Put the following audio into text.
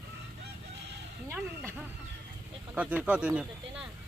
Koj tias niag.